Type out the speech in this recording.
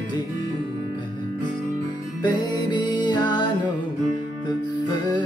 Deepest. Baby, I know the first.